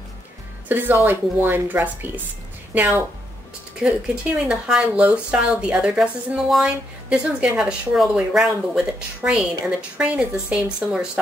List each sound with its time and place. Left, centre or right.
0.7 s speech: right
3.8 s speech: centre